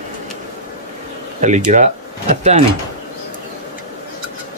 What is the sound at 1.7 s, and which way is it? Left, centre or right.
Speech, right.